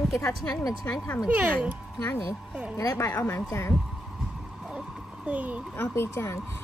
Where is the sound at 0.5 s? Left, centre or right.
Left.